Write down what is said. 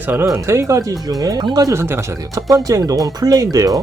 세 가지 중에 한 가지를 선택하셔야 돼요. 첫 번째 행동은 플레이인데요.